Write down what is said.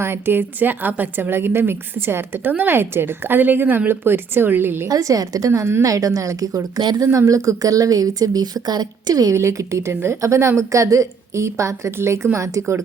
മാറ്റി വെച്ച ആ പച്ചമുളകിന്റെ മിക്സ് ചേർത്തിട്ട് ഒന്ന് വഴറ്റിയെടുക്കുക. അതിലേക്ക് നമ്മൾ പൊരിച്ച ഉള്ളില്ലേ അത് ചേർത്തിട്ട് നന്നായിട്ടൊന്ന് ഇളക്കി കൊടുക്കുക. നേരത്തെ നമ്മൾ കുക്കറിൽ വേവിച്ച ബീഫ് കറക്റ്റ് വേവിൽ കിട്ടിയിട്ടുണ്ട്. അപ്പോൾ നമുക്കത് ഈ പാത്രത്തിലേക്ക് മാറ്റി കൊടുക്കാം.